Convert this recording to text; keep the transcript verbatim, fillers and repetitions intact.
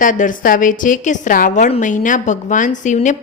દર્શાવે છે કે શ્રાવણ મહિના ભગવાન શિવને.